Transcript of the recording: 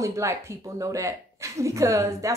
Black people know that because that's